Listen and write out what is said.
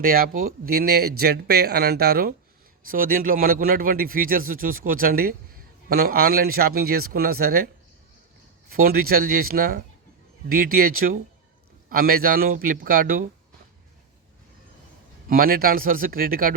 App దీన్నే Zedpay అని అంటారు. సో దీంట్లో మనకున్నటువంటి ఫీచర్స్ చూసుకోవచ్చండి. మనం ఆన్లైన్ షాపింగ్ చేసుకున్నా సరే, ఫోన్ రీఛార్జ్ చేసినా, DTH, Amazon, Flipkart, money transfers, credit card.